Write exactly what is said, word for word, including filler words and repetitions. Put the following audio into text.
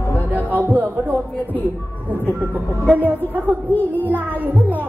เดี๋ยวเขาเผื่อเขาโดนเมียถีบ เร็วๆสิคะคุณพี่ลีลาอยู่นั่นแหละ